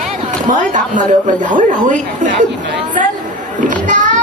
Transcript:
Mới tập mà được là giỏi rồi. Xin.